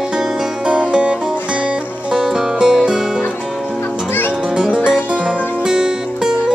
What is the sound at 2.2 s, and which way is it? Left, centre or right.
Music, centre.